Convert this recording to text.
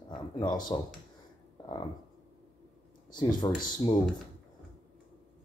And also seems very smooth.